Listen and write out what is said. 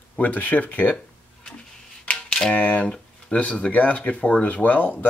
with the shift kit. And this is the gasket for it as well.